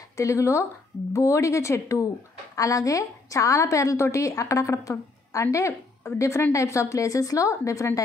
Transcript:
తెలుగులో బోడిగ చెట్టు, అలాగే చాలా పేర్లతోటి అక్కడక్కడ అంటే different types of ప్లేసెస్లో డిఫరెంట్.